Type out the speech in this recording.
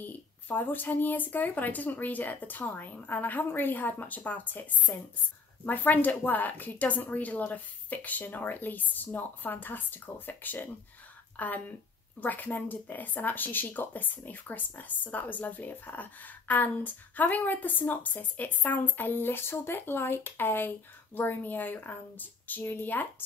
5 or 10 years ago, but I didn't read it at the time, and I haven't really heard much about it since. My friend at work, who doesn't read a lot of fiction, or at least not fantastical fiction, recommended this, and actually she got this for me for Christmas, so that was lovely of her. And having read the synopsis, it sounds a little bit like a Romeo and Juliet.